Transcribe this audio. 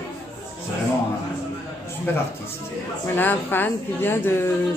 C'est vraiment un super artiste. Voilà, un fan qui vient de